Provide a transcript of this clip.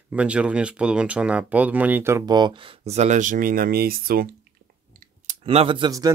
Będzie również podłączona pod monitor, bo zależy mi na miejscu, nawet ze względu